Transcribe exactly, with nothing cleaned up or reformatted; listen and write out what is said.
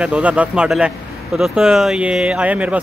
दो हज़ार दस मॉडल है। तो दोस्तों ये आया मेरे पास।